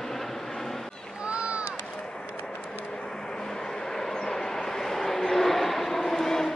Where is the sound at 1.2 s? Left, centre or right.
Right.